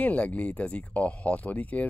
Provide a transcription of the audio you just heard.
Tényleg létezik a hatodik.